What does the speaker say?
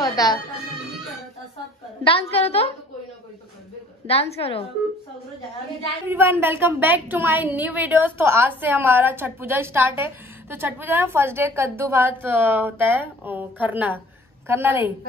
होता। डांस करो तो, डांस करो। Everyone welcome back to my new videos. तो आज से हमारा छठ पूजा स्टार्ट है। तो छठ पूजा में फर्स्ट डे कद्दू भात होता है, खरना, खरना नहीं।